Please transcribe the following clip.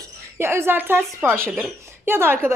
Ya özel tel sipariş ederim ya da arkadaşlar.